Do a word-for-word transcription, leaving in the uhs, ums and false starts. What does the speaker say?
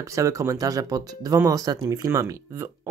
Napisały komentarze pod dwoma ostatnimi filmami. W